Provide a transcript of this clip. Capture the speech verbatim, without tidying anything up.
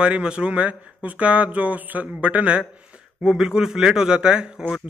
हमारी मशरूम है उसका जो बटन है वो बिल्कुल फ्लैट हो जाता है और।